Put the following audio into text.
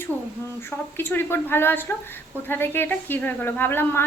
সব কিছু রিপোর্ট ভালো আসলো, কোথা থেকে এটা কী হয়ে গেলো? ভাবলাম মা।